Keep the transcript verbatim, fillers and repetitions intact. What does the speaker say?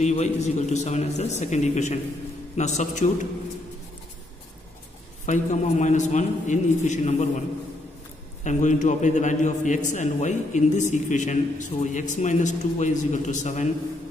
Three y is equal to seven as the second equation. Now substitute five comma minus one in equation number one. I am going to apply the value of x and y in this equation. So x minus two y is equal to seven.